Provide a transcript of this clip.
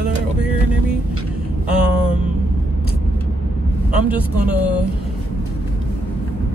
Over here near me. I'm just gonna.